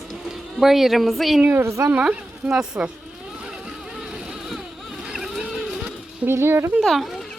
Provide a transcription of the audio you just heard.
Bayırımızı iniyoruz ama nasıl? Biliyorum da.